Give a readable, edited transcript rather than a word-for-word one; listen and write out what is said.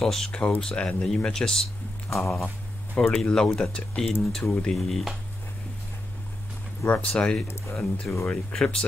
Source codes and the images are fully loaded into the website, into Eclipse.